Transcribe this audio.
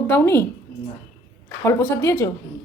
দাওনি? ফল প্রসাদ দিয়েছো?